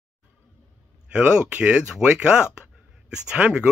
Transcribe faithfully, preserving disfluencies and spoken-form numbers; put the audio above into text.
Hello, kids. Wake up. It's time to go.